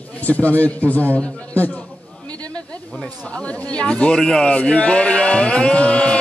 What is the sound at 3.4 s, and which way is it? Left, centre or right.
Speech, left.